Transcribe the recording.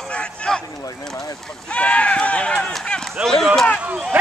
I'm thinking like, man, my eyes are fucking pissed off. There we go.